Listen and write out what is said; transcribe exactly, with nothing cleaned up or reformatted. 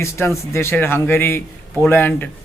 Distance দেশের Hungary, Poland.